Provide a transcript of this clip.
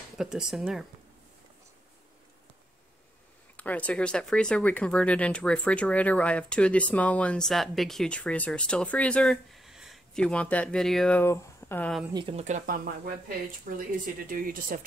Put this in there. All right, so here's that freezer. We converted into refrigerator. I have two of these small ones. That big, huge freezer is still a freezer. If you want that video, you can look it up on my webpage. Really easy to do. You just have to